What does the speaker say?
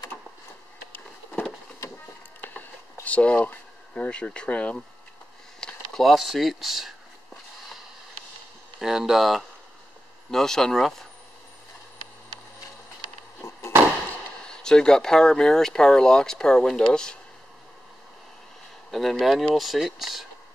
So there's your trim. Cloth seats and no sunroof. So you've got power mirrors, power locks, power windows, and then manual seats.